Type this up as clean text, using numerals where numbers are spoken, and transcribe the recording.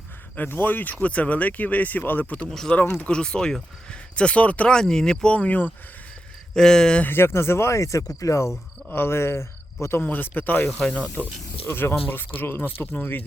Двоєчку, це великий висів, але тому що зараз вам покажу сою. Це сорт ранній, не пам'ятаю, як називається, купляв, але потім, може, спитаю, хай то вже вам розкажу в наступному відео.